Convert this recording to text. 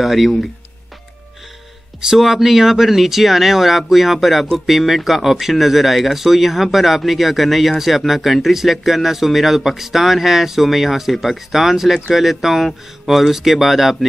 आ रही होंगी। सो आपने यहाँ पर नीचे आना है और आपको यहाँ पर आपको पेमेंट का ऑप्शन नज़र आएगा। सो यहाँ पर आपने क्या करना है, यहाँ से अपना कंट्री सेलेक्ट करना। सो मेरा तो पाकिस्तान है, सो मैं यहाँ से पाकिस्तान सेलेक्ट कर लेता हूँ और उसके बाद आपने